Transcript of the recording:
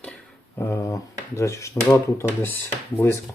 До речі, шнура тут десь близько.